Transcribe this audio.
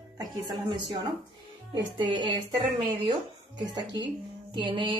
Aquí se las menciono. Este remedio que está aquí tiene